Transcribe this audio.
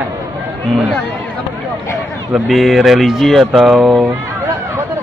Lebih religi atau?